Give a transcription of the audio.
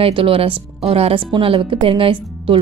தூள் ஒரு அரை ஸ்பூன் அளவுக்கு பெருங்காய தூள்.